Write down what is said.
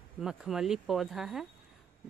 मखमली पौधा है।